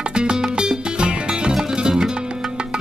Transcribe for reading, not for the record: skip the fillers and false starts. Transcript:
(no speech)